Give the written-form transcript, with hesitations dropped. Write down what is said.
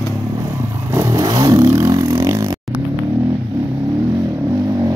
(no speech)